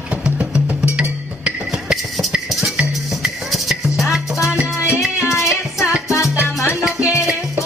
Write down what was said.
Zapana ea zapata mano.